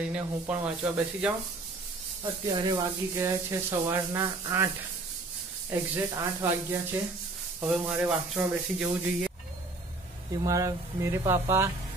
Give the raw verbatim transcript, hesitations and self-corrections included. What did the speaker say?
જઈને હું પણ વાંચવા બેસી જાઉં. અત્યારે વાગી ગયા છે સવારના આઠ, એક્ઝેક્ટ આઠ વાગ્યા છે. હવે મારે વાંચવા બેસી જવું જોઈએ. એ મારા મેરે પાપા.